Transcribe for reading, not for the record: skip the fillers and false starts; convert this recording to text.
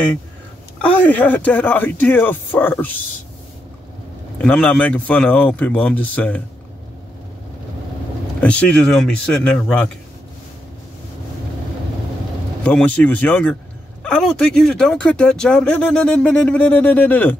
I had that idea first. And I'm not making fun of old people, I'm just saying. And she just gonna be sitting there rocking. But when she was younger, I don't think you should, don't quit that job.